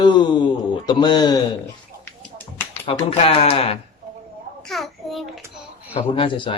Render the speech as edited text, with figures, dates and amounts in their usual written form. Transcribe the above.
ตบมือ ขอบคุณค่ะ ขอบคุณค่ะ ขอบคุณค่ะสวยๆ